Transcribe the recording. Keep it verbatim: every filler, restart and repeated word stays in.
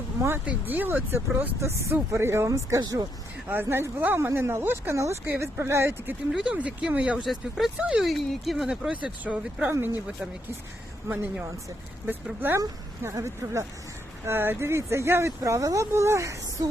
Мати діло — це просто супер, я вам скажу. А, значить, була у мене наложка. Наложку я відправляю тільки тим людям, з якими я вже співпрацюю і які мене просять, що відправ мені, бо там якісь у мене нюанси. Без проблем відправляю. Дивіться, я відправила була.